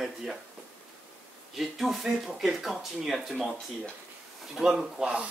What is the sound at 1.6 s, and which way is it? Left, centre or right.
Speech, centre.